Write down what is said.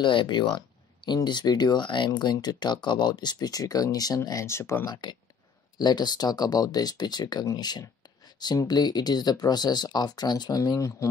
Hello everyone. In this video, I am going to talk about speech recognition and supermarket. Let us talk about the speech recognition. Simply, it is the process of transforming